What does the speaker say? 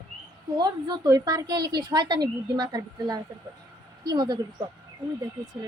তোর যতই পার্কে লিখলি শয়তানি বুদ্ধি মাথার ভিতরে লাড়াচাড় করে। কি মজা করবি কর। ওই দেখো ছেলে।